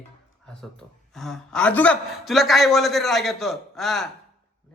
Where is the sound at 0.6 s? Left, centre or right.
Centre.